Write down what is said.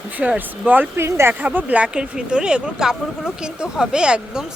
Shorts বল print দেখাবো ব্ল্যাকের ভিতরে। এগুলো কাপড়গুলো কিন্তু হবে একদম।